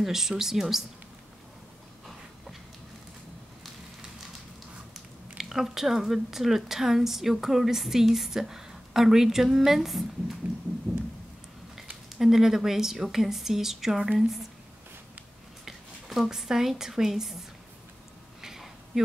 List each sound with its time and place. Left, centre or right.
0.0 s speech: centre
5.4 s speech: centre
10.4 s a sound: right
12.2 s speech: centre
15.6 s a woman's voice: centre
18.4 s a sound: centre